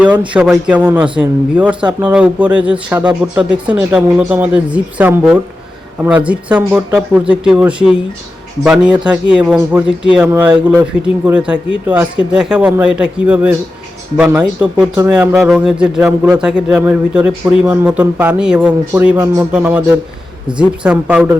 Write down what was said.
সবাই কেমন আছেন ভিউয়ার্স? আপনারা উপরে যে সাদা বোর্ডটা দেখছেন, এটা মূলত আমাদের জিপসাম বোর্ড। আমরা জিপসাম বোর্ডটা প্রজেক্টে বসেই বানিয়ে থাকি এবং প্রজেক্টে আমরা এগুলো ফিটিং করে থাকি। তো আজকে দেখাবো আমরা এটা কিভাবে বানাই। তো প্রথমে আমরা রঙের যে ড্রামগুলো থাকে, ড্রামের ভিতরে পরিমাণ মতন পানি এবং পরিমাণ মতন আমাদের জিপসাম পাউডার।